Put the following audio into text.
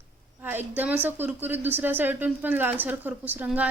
हा एकदम असं कुरकुरीत दुसऱ्या साईडून पण लालसर खरपूस रंग.